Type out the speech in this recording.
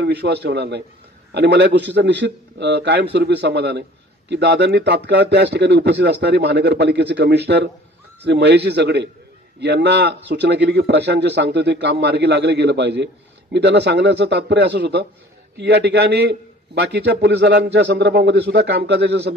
विश्वास ठेवणार नाही. आणि मला या गोष्टीचं निश्चित कायमस्वरूपी समाधान आहे की दादांनी तात्काळ त्याच ठिकाणी उपस्थित असणारे महानगरपालिकेचे कमिशनर श्री महेशजी झगडे यांना सूचना केली की प्रशांत जे सांगतोय ते काम मार्गी लागले गेलं पाहिजे. मी त्यांना सांगण्याचं तात्पर्य असंच होतं की या ठिकाणी बाकीच्या पोलीस दलांच्या संदर्भामध्ये सुद्धा कामकाजाच्या.